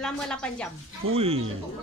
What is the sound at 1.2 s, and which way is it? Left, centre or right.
Speech, centre.